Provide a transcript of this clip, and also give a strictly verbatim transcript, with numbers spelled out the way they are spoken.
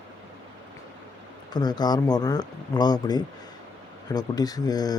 இப்போ நான் காரம் போடுறேன் மிளகா பொடி. ஏன்னா குட்டீஸுக்கு.